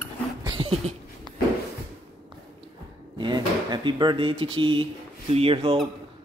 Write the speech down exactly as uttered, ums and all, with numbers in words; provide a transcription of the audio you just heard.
Yeah, happy birthday, Chichi. Two years old.